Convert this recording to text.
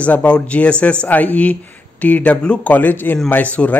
About GSSIETW College in Mysore, right?